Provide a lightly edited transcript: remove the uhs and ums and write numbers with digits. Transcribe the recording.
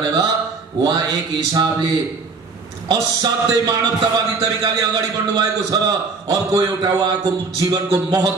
उहाँ एक हिसाबले असाध्यै मानवतावादी तरिकाले अगाडि बढ्नु भएको छ र अर्को एउटा उहाँको जीवनको महत्व।